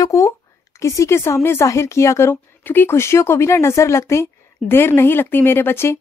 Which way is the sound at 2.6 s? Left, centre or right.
Left.